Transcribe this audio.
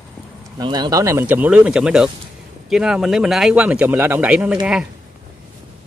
Đằng tối nay mình chùm lưới mình chùm mới được. Chứ nó mình nếu mình ấy quá mình chùm mình lại động đẩy nó ra.